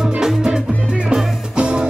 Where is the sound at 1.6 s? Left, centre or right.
Right.